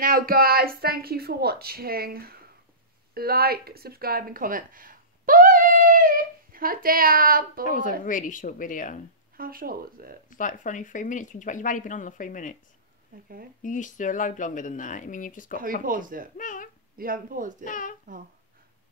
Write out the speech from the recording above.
Now, guys, thank you for watching. Like, subscribe, and comment. Bye! Hi, bye. That was a really short video. How short was it? It's like for only 3 minutes. You've only been on the 3 minutes. Okay. You used to do a load longer than that. I mean, you've just got. Have you paused it? No. You haven't paused it? No. Oh.